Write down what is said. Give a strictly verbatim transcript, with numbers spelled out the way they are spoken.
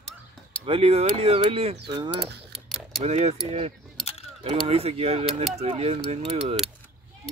Válido, válido, válido. ¿O no? Bueno, ya sí, ya. Algo me dice que va a ganar tu Elian de nuevo.